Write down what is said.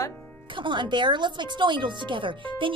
Come on, Bear, let's make snow angels together. Then